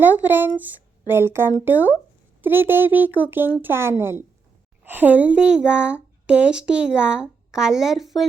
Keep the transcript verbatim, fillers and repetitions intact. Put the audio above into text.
Hello friends, welcome to Tridevi cooking channel. హెల్దీగా, టేస్టీగా, colourful.